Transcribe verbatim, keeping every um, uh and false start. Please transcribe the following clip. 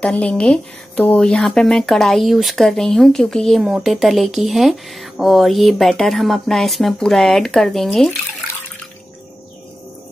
लेंगे। तो यहाँ पे मैं कढ़ाई यूज़ कर रही हूँ क्योंकि ये मोटे तले की है। और ये बैटर हम अपना इसमें पूरा ऐड कर देंगे।